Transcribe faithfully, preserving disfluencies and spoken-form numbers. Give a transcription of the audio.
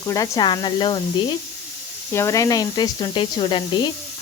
కూడా ఛానల్లో ఉంది. ఎవరైనా ఇంట్రెస్ట్ ఉంటే చూడండి.